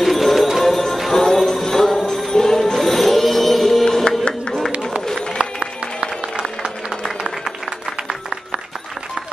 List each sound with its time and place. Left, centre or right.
0.0 s music: centre
3.8 s music: left
5.4 s a sound: right